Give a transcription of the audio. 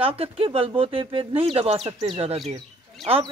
ताकत के बलबूते पे नहीं दबा सकते ज़्यादा देर। आप।